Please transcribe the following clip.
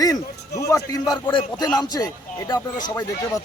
দিন দুবার তিনবার করে পথে নামছে, এটা আপনারা সবাই দেখতে পাচ্ছেন।